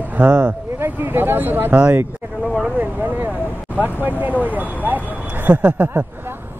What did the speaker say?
हाँ हाँ एक।